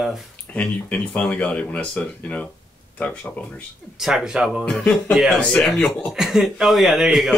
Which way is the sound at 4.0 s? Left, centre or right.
Centre.